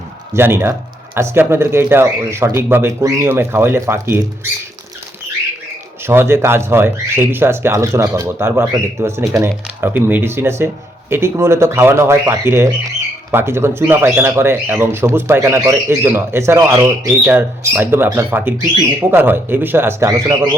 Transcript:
জানি না। আজকে আপনাদেরকে এটা সঠিকভাবে কোন নিয়মে খাওয়াইলে পাখির সহজে কাজ হয় সেই বিষয়ে আজকে আলোচনা করব। তারপর আপনারা দেখতে পাচ্ছেন এখানে একটি মেডিসিন আছে। এটিকে মূলত খাওয়ানো হয় পাখিরে, পাখি যখন চুনা পায়খানা করে এবং সবুজ পায়খানা করে এর জন্য। এছাড়াও আরও এইটার মাধ্যমে আপনার পাখির কী কী উপকার হয় এই বিষয়ে আজকে আলোচনা করব।